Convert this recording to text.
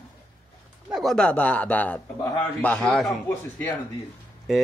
Negócio da barragem. Acabou a cisterna dele.